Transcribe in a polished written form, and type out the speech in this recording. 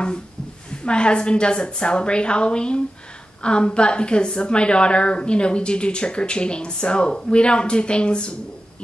My husband doesn't celebrate Halloween, but because of my daughter, you know, we do trick-or-treating. So we don't do things,